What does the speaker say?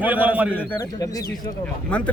મંત્રી.